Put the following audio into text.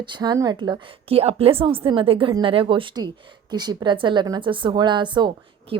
छान वाटलं की आपल्या संस्थेमध्ये घडणाऱ्या गोष्टी, की शिप्राचा लग्नाचा सोहळा असो की.